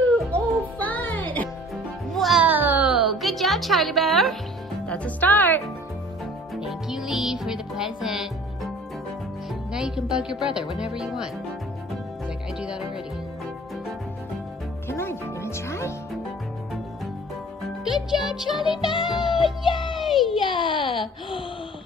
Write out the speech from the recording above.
Oh, fun! Whoa! Good job, Charlie Bear. That's a start. Thank you, Lee, for the present. Now you can bug your brother whenever you want. He's like, I do that already. Come on, you wanna try? Good job, Charlie Bear! Yay!